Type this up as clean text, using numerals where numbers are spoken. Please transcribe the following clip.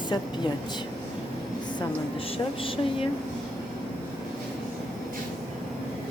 55. Саме дешевше є.